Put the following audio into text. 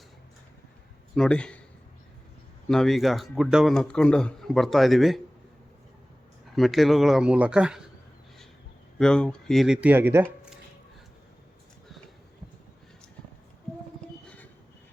ನೋಡಿ, ನಾವೀಗ ಗುಡ್ಡವನ್ನು ಹತ್ಕೊಂಡು ಬರ್ತಾ ಇದ್ದೀವಿ ಮೆಟ್ಟಿಲುಗಳ ಮೂಲಕ. ಈ ರೀತಿಯಾಗಿದೆ.